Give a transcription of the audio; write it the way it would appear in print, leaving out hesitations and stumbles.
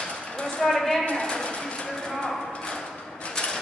I'm going to start again now because it keeps jerking off.